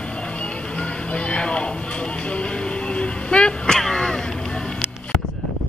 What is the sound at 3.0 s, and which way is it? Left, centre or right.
Vehicle, left.